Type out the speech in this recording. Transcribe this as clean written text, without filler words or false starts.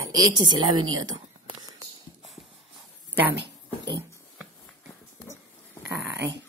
Leche se la ha venido tú. Dame. Ven. Ay.